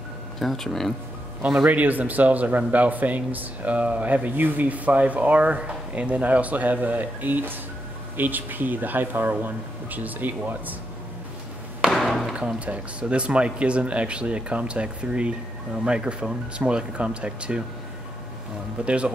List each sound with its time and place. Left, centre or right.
0.4 s speech: centre
1.7 s speech: right
11.9 s chop: centre
12.5 s speech: right
18.9 s speech: right